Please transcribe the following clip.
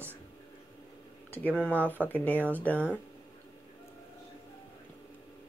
To get my motherfucking nails done.